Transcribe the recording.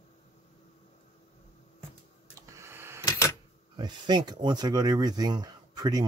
I think once I got everything pretty